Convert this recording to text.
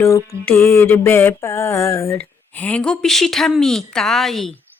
লোকদের ব্যাপার। হ্যাঁ গো পিসি ঠাম্মি, তাই।